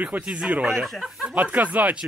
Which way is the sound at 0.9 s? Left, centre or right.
Centre.